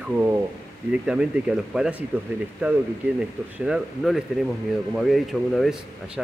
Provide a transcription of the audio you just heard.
Dijo directamente que a los parásitos del Estado que quieren extorsionar no les tenemos miedo, como había dicho alguna vez allá.